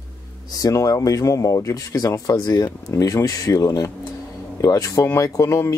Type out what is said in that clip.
Se não é o mesmo molde, eles quiseram fazer o mesmo estilo, né? Eu acho que foi uma economia.